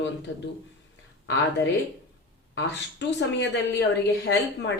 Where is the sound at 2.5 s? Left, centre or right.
Left.